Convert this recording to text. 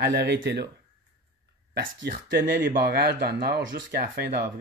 Elle aurait été là. Parce qu'il retenait les barrages dans le nord jusqu'à la fin d'avril.